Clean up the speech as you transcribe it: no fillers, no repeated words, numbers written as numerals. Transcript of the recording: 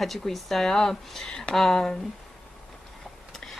가지고 있어요.